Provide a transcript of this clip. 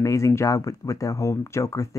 Amazing job with the whole Joker thing.